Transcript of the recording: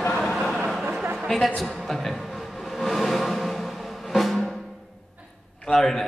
Hey, that's okay. Clarinet.